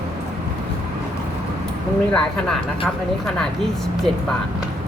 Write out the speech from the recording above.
มันมีหลายขนาดนะครับ อันนี้ขนาด 27 บาท